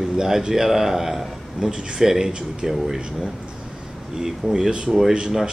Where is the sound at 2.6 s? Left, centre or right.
Centre.